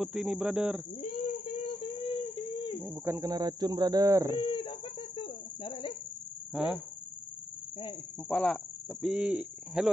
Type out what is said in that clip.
Ini brother. Ini bukan kena racun, brother. Dapat satu. Narak leh. Hah? Empala. Tapi hello.